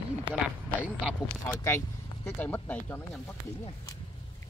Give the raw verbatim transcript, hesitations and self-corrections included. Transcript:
Cho nào để chúng ta phục hồi cây cái cây mít này cho nó nhanh phát triển nha.